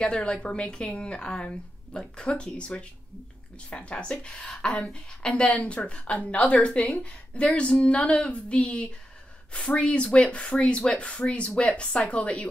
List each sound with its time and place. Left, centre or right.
0.0 s a woman's voice: centre